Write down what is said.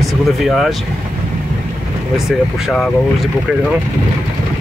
Segunda viagem, comecei a puxar água hoje de Boqueirão.